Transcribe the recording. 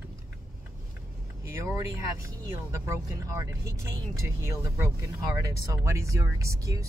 He already have healed the brokenhearted. He came to heal the brokenhearted. So what is your excuse?